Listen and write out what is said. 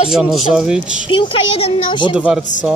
Jonuzowicz. Piłka 1 na 8. Budvardsson.